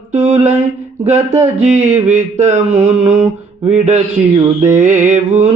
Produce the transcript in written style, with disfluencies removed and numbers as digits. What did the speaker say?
తులై గత జీవితమును విడచియు దేవుని.